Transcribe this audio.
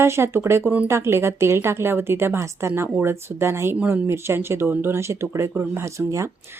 अशा तुकडे करून टाकले का तेल टाकल्यावरती त्या भाजताना ओढत सुद्धा नाही, म्हणून मिरच्यांचे दोन दोन असे तुकडे करून भाजून घ्या.